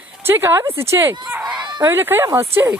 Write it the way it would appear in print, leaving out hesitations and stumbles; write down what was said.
Çek abisi çek. Öyle kayamaz çek.